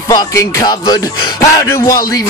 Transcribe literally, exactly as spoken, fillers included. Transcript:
Fucking covered. How do I leave?